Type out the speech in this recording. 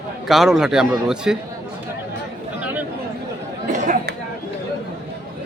কাহারোল হাটে আমরা রয়েছি।